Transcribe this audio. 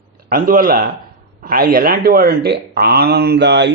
అందువల్ల ఆయన ఎలాంటి వాడంటే ఆనందాయి.